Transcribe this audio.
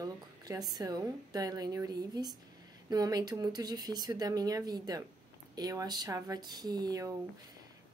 Holococriação, da Elaine Ourives, num momento muito difícil da minha vida. Eu achava que eu